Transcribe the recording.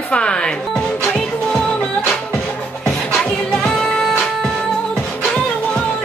Fine.